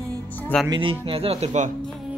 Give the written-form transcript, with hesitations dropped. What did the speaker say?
Dàn mini nghe rất là tuyệt vời.